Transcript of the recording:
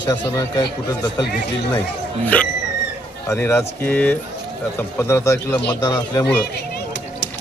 शासनानं काय कुठं दखल घेतलेली नाही आणि राजकीय आता 15 तारखेला मतदान असल्यामुळं.